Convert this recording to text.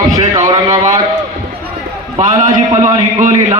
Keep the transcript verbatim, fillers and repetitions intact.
Shaikh, Aurangabad. Balaji Palwan, Hingoli.